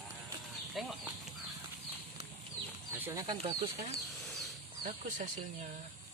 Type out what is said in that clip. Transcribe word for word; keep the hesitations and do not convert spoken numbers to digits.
Tengok. Hasilnya kan bagus kan? Bagus hasilnya.